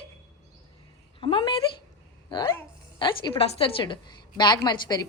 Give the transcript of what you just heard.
అమ్మమ్మ ఏది? ఇప్పుడు వస్తారు చూడు, బ్యాగ్ మర్చిపోయారు.